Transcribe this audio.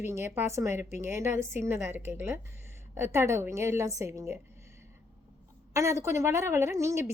பாசமாக இருப்பீங்க. ஏன்னா அது சின்னதாக இருக்கைகளை தடவுவீங்க, எல்லாம் செய்வீங்க. ஆனால் அது கொஞ்சம் வளர வளர நீங்கள்.